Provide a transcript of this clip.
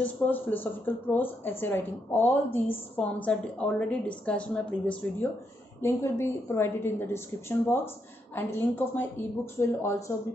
Prose, philosophical prose, essay writing. All these forms are already discussed in my previous video. Link will be provided in the description box, and link of my ebooks will also be